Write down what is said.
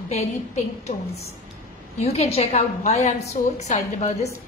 Berry pink tones. You can check out why I'm so excited about this.